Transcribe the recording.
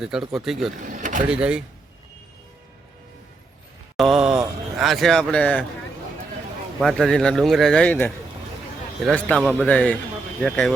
તડકો થઈ ગયો, ચડી જાય. તો આ છે આપણે માતાજીના ડુંગરે જઈને રસ્તામાં બધા જે કાંઈ.